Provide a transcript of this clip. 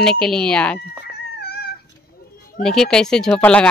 के लिए आग। देखिए कैसे झोपा लगा।